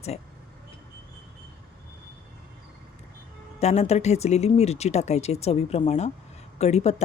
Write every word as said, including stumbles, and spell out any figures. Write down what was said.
आहे. त्यानंतर ठेचलेली मिरची टाकायची चवीप्रमाणे, कढीपत्ता.